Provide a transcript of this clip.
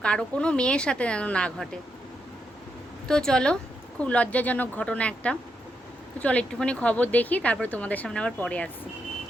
কারো কোনো মেয়ের সাথে যেন না ঘটে। তো চলো, খুব লজ্জাজনক ঘটনা একটা। তো চলো একটুখানি খবর দেখি, তারপরে তোমাদের সামনে আবার পরে আসছি।